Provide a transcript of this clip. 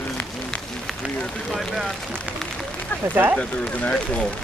3 years ago. What's that? That there was an actual.